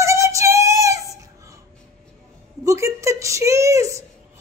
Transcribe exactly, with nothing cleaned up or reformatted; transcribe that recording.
Look at the cheese! Look at the cheese!